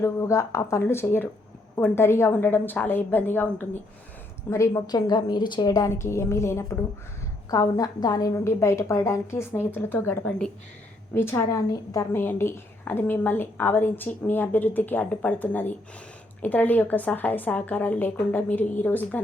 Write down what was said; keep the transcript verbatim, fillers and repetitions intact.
సులువుగా ఆ పనులు చేయరు. ఒంటరిగా ఉండడం చాలా ఇబ్బందిగా ఉంటుంది. మరి ముఖ్యంగా మీరు చేయడానికి ఏమీ లేనప్పుడు. కావున దాని నుండి బయటపడడానికి స్నేహితులతో గడపండి. విచారాన్ని ధర్మేయండి. అది మిమ్మల్ని ఆవరించి మీ అభివృద్ధికి అడ్డుపడుతున్నది. ఇతరుల యొక్క సహాయ సహకారాలు లేకుండా మీరు ఈరోజు.